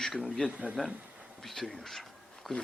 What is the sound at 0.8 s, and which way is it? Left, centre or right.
A man's voice, centre.